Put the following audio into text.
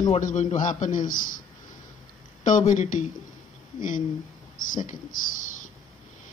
What is going to happen is turbidity in seconds.